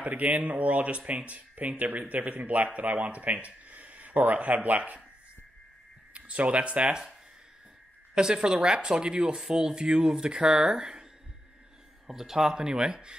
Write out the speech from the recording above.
It again, or I'll just paint everything black that I want to paint, or have black. So that's that. That's it for the wraps. I'll give you a full view of the car, of the top anyway.